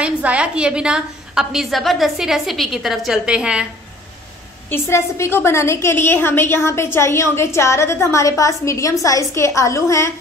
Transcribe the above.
Time ज़ाया किए बिना अपनी ज़बरदस्ती रेसिपी की तरफ चलते हैं। इस रेसिपी को बनाने के लिए हमें यहाँ पे चाहिए होंगे 4 अदद हमारे पास मीडियम साइज़ के आलू हैं।